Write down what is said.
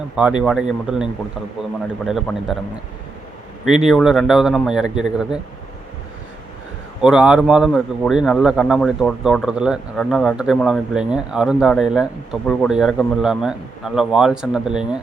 பாதி வாடகை மட்டும் நீங்கள் கொடுத்தால் போதுமான அடிப்படையில் பண்ணி தரோங்க. வீடியோவில் ரெண்டாவது நம்ம இறக்கி இருக்கிறது ஒரு 6 மாதம் இருக்கக்கூடிய நல்ல கண்ணாமொழி தோற்றத்தில் ரெண்டு ரட்டத்தை மூலம் அமைப்பில்லைங்க. அருந்தாடையில் தொப்புள் கொடி இறக்கம் இல்லாமல் நல்ல வால் சின்னத்துலேங்க.